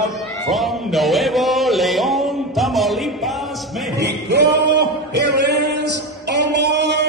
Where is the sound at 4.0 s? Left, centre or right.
Right.